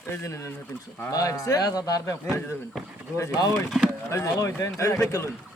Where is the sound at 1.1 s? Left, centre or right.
Left.